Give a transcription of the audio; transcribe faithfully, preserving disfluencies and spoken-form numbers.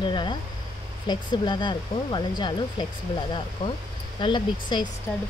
ஃப்ளெக்சிபிளாக தான் இருக்கும், வளைஞ்சாலும் ஃப்ளெக்சிபிளாக தான் இருக்கும். நல்ல big size stud.